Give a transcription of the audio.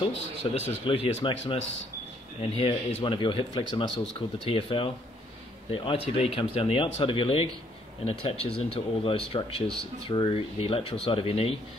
So this is gluteus maximus, and here is one of your hip flexor muscles called the TFL. The ITB comes down the outside of your leg and attaches into all those structures through the lateral side of your knee.